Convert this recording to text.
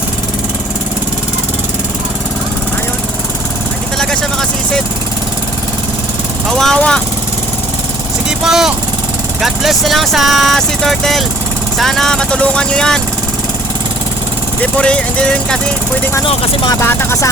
Ayun. Hindi talaga siya makasisid. Kawawa. Sige po. God bless na lang sa sea turtle. Sana matulungan nyo yan. Hindi rin kasi pwedeng ano, kasi mga bata kasama.